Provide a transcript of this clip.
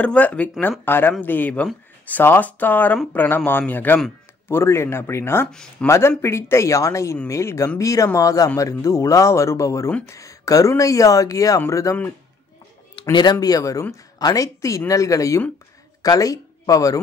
சர்வ விக்னம் அரம் தேவம் சாஸ்தாரம் பிரணமாம்யகம். பொருள் என்ன அப்படின்னா, மதம் பிடித்த யானையின் மேல் கம்பீரமாக அமர்ந்து உலா வருபவரும் கருணையாகிய அமிர்தம் நிரம்பியவரும் அனைத்து இன்னல்களையும் கலைப்பவரும்.